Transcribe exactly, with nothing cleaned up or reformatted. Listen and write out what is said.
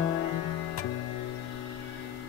(no speech)